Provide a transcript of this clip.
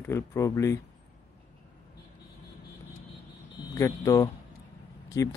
It will probably keep